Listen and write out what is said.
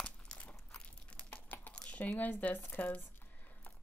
I'll show you guys this because